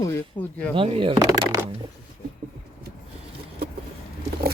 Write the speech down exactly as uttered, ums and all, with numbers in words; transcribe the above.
Яку діагностику? Наверное, думаю.